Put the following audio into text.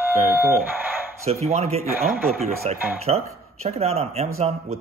Very cool. So if you want to get your own Blippi recycling truck, check it out on Amazon with